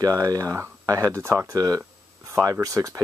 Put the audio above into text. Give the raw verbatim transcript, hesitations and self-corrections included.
Guy, uh, I had to talk to five or six